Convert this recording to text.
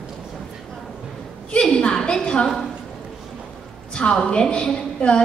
骏马奔腾，草原。